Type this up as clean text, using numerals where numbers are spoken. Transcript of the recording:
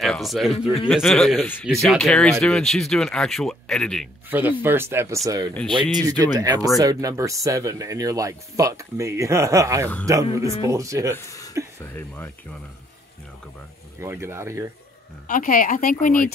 Episode 3. Yes, it is. You see what Carrie's doing? She's doing actual editing. For the first episode. Wait till And she's you get to doing great. episode number 7 and you're like, fuck me. I am done with this bullshit. So, hey, Mike, you want to, go back? You want to get out of here? Okay, I think we need